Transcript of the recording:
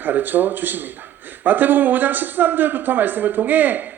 가르쳐 주십니다. 마태복음 5장 13절부터 말씀을 통해